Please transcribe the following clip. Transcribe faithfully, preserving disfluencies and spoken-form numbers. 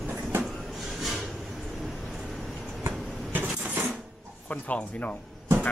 คนทองพี่น้อง